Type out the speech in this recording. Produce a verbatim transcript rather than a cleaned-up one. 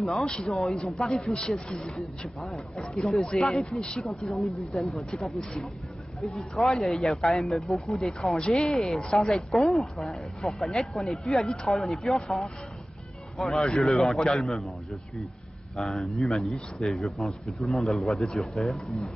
Dimanche, ils ont, ils ont pas réfléchi à ce qu'ils, je sais pas, ils ont pas réfléchi quand ils ont mis le bulletin de vote, c'est pas possible. Vitrolles, il y a quand même beaucoup d'étrangers, et sans être contre, il faut reconnaître qu'on n'est plus à Vitrolles, on n'est plus en France. Moi, je le vends calmement. Je suis un humaniste et je pense que tout le monde a le droit d'être sur Terre.